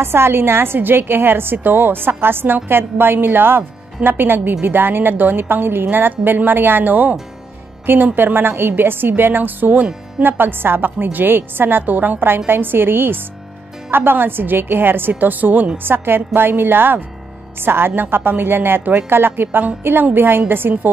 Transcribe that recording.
Kasali na si Jake Ejercito sa cast ng Can't Buy Me Love na pinagbibida nina Donny Pangilinan at Belle Mariano. Kinumpirma ng ABS-CBN ng soon na pagsabak ni Jake sa naturang primetime series. Abangan si Jake Ejercito soon sa Can't Buy Me Love. Saad ng Kapamilya Network, kalakip ang ilang behind the scene.